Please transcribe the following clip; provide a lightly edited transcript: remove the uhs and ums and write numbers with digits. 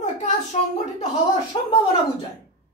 কাজ সংগঠিত হওয়ার সম্ভাবনা বোঝায়।